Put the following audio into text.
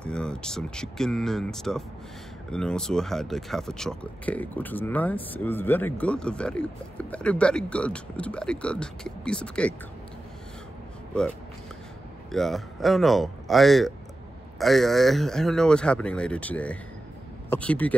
some chicken and stuff. And then I also had like half a chocolate cake, which was nice. It was very good, very, very, very, very good. It was a very good piece of cake. But yeah, I don't know. I don't know what's happening later today. I'll keep you guys.